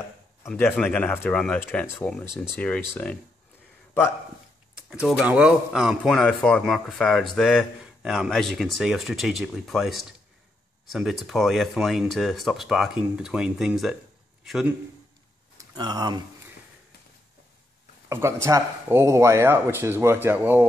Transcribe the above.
I'm definitely going to have to run those transformers in series soon. But it's all going well. 0.05 microfarads there. As you can see, I've strategically placed some bits of polyethylene to stop sparking between things that shouldn't. I've got the tap all the way out, which has worked out well.